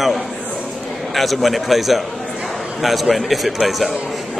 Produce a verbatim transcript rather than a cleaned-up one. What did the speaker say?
Out as and when it plays out, as when if it plays out.